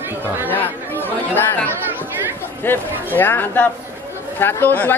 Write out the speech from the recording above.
Ya. Bentar. Sip. Ya. Mantap. 1, 2.